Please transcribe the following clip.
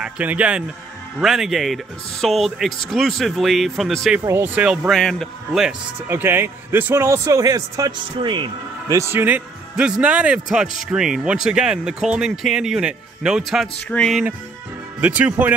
And again, Renegade sold exclusively from the Safer Wholesale brand list, okay? This one also has touchscreen. This unit does not have touchscreen. Once again, the Coleman Candy unit, no touchscreen. The 2.0.